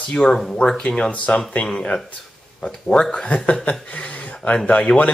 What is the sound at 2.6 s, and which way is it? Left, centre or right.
Speech, left.